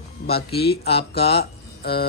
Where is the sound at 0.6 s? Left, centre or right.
Left.